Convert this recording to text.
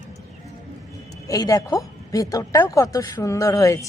এই দেখো ভেতরটাও কত সুন্দর হয়েছে।